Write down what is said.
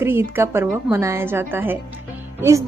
ईद का पर्व मनाया जाता है। इस